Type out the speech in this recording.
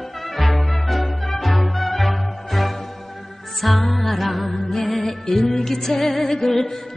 사랑의 일기책을.